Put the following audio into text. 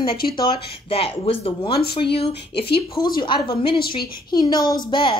That you thought that was the one for you, if he pulls you out of a ministry, he knows best.